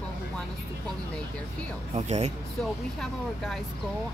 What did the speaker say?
Who want us to pollinate their fields. Okay. So we have our guys go.